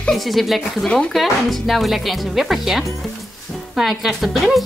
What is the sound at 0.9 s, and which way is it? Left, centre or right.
Speech, centre.